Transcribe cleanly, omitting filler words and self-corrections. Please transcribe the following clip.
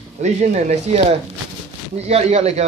Elysian, and I see you got like